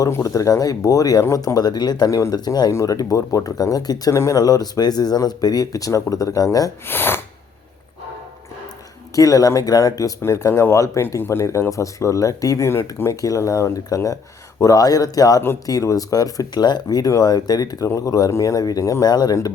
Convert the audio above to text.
போரும் கொடுத்துருக்காங்க. போர் 250 அடியிலே தண்ணி வந்துருச்சுங்க. 500 அடி போர் போட்டிருக்காங்க. கிச்சனுமே நல்ல ஒரு ஸ்பேசஸான பெரிய கிச்சனாக கொடுத்துருக்காங்க. கீழே எல்லாமே கிரானைட் யூஸ் பண்ணியிருக்காங்க. வால் பெயிண்டிங் பண்ணியிருக்காங்க. ஃபர்ஸ்ட் ஃப்ளோரில் டிவி யூனிட்டுக்குமே கீழே வந்திருக்காங்க. ஒரு 1620 ஸ்கொயர் ஃபீட்டில் வீடு தேடிட்டு இருக்கிறவங்களுக்கு ஒரு அருமையான வீடுங்க. மேலே ரெண்டு.